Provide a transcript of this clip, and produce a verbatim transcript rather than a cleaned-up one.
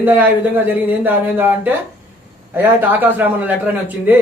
ఏందయ్యా ఈ విధంగా జరిగింది, ఏందా ఏందా అంటే, అయ్యా ఇటు ఆకాశ రామన్న లెటర్ అని వచ్చింది.